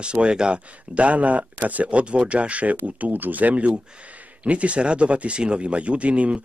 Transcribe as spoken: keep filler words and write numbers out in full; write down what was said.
Svojega dana kad se odvođaše u tuđu zemlju, niti se radovati sinovima Judinim.